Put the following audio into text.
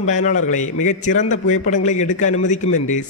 பயனாளர்களை மிகச்சிறந்த புகைப்படங்களை எடுக்க அனுமதிக்கும் என்று.